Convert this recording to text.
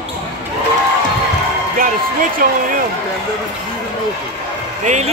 You got to switch on him. Can't leave him open. They ain't.